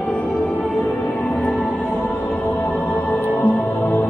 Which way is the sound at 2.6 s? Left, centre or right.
Left.